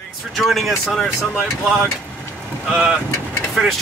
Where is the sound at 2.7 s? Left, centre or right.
Centre.